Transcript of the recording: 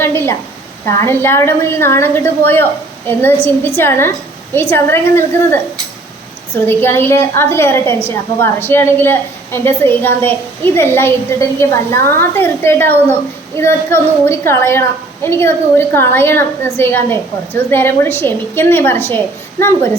കണ്ടില്ല. താൻ എല്ലാവരുടെ മുന്നിൽ നാണം കെട്ട് പോയോ എന്ന് ചിന്തിച്ചാണ് ഈ ചന്ദ്രൻ നിൽക്കുന്നത്. ശ്രുതിക്കാണെങ്കിൽ അതിലേറെ ടെൻഷൻ. അപ്പോൾ വർഷയാണെങ്കിൽ എന്റെ ശ്രീകാന്തേ, ഇതെല്ലാം ഇട്ടിട്ട് എനിക്ക് വല്ലാത്ത ഇറിറ്റേറ്റ് ആവുന്നു, ഇതൊക്കെ ഒന്ന് ഊരി കളയണം, എനിക്കിതൊക്കെ ഊരി കളയണം ശ്രീകാന്തേ. കുറച്ച് നേരം കൂടി ക്ഷമിക്കുന്നേ വർഷേ, നമുക്കൊരു.